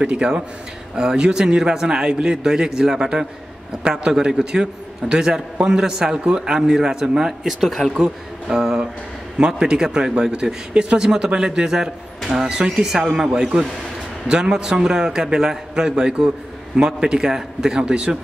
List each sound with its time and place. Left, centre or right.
0.0 s a man's voice: centre
7.9 s a man's voice: centre
12.2 s a sound: centre
12.7 s a man's voice: centre